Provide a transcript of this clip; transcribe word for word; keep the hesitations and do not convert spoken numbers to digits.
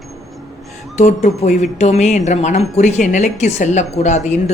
தோற்று போய்விட்டோமே என்ற மனம் குறுகிய நிலைக்கு செல்லக்கூடாது. இன்று.